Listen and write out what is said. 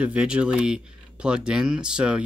Individually plugged in, so